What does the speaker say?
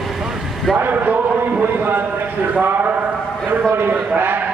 Drivers only, please on next to your car. Everybody in the back.